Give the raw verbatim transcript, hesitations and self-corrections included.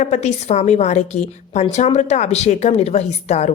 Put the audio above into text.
గణపతి స్వామి వారికి పంచామృత అభిషేకం నిర్వహిస్తారు.